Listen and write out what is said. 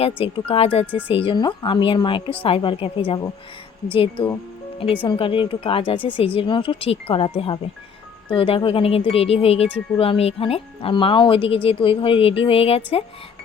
আছে, একটু কাজ আছে, সেই জন্য আমি আর মা একটু সাইবার ক্যাফে যাব। যেহেতু রেশন কার্ডের একটু কাজ আছে, সেই জন্য একটু ঠিক করাতে হবে। তো দেখো এখানে কিন্তু রেডি হয়ে গেছি পুরো আমি এখানে, আর মাও ওইদিকে যেহেতু ওই ঘরে রেডি হয়ে গেছে।